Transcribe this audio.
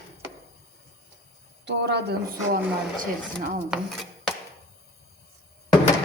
Doğradığım soğanları içerisine aldım.